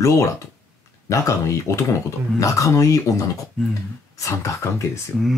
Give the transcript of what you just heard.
ローラと仲のいい男の子と仲のいい女の子、三角関係ですよ。